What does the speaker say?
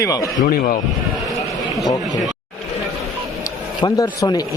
લુણી વાવ, okay. 1500 ને.